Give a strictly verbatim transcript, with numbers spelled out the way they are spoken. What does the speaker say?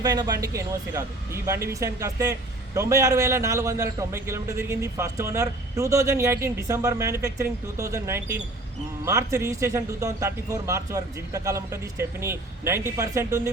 పైన బండికి ఎన్ఓసి రాదు. ఈ బండి విషయానికి వస్తే తొంభై ఆరు వేల నాలుగు వందల తొంభై కిలోమీటర్ తిరిగింది. First owner, two thousand eighteen December manufacturing, two thousand nineteen March registration, two thousand thirty four March వరకు జీవితకాలం ఉంటుంది. Stepney ninety percent ఉంది.